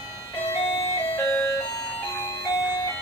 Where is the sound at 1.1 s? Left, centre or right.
Left.